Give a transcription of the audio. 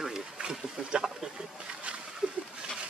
ចាប់។